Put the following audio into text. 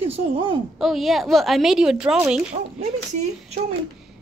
So long. Oh yeah, look, I made you a drawing. Oh, let me see. Show me.